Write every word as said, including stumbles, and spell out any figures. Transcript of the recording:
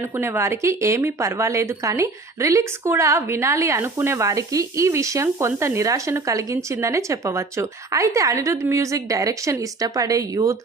అనుకునే వారికి ఏమీ పర్వాలేదు, కానీ లిరిక్స్ కూడా వినాలి అనుకునే వారికి ఈ విషయం కొంత నిరాశను కలిగించిందనే చెప్పవచ్చు. అయితే అనిరుద్ మ్యూజిక్ డైరెక్షన్ ఇష్టపడే యూత్.